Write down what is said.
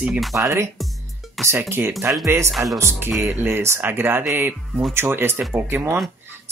Bien padre. O sea que tal vez a los que les agrade mucho este Pokémon.